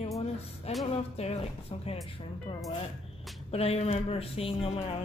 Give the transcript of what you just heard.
I don't know if they're like some kind of shrimp or what, but I remember seeing them when I